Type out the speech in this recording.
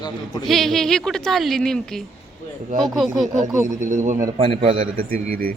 हे हे हे कुठं चालली नेमकी? हो खो खो खो खो. तिकडे गोम्याला पाणी पाजायला तर ती गेली.